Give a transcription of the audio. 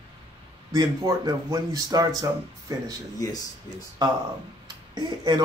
The importance of when you start something, finish it. Yes, yes. And